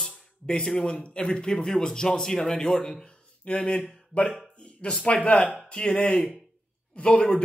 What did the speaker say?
Basically, when every pay-per-view was John Cena, Randy Orton. You know what I mean? But despite that, TNA, though they were